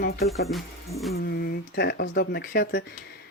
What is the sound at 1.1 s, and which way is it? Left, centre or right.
Speech, left.